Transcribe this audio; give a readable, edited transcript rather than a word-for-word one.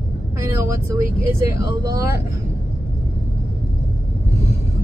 I know once a week isn't a lot.